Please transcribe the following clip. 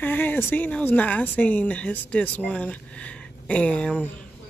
I hadn't seen those. Now I seen this one and